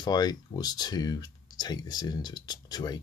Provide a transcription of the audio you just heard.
If I was to take this into a